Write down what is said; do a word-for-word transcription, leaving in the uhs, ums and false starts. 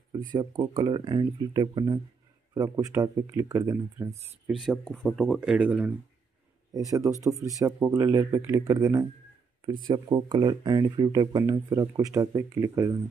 फिर से आपको colour and fill tap करना है, फिर आपको स्टार पे क्लिक कर देना है फ्रेंड्स। फिर से आपको फोटो को ऐड कर लेना है। ऐसे दोस्तों फिर से आपको अगले लेयर पे क्लिक कर देना है, फिर से आपको colour and fill tap करना है, फिर आपको स्टार पे क्लिक कर देना है।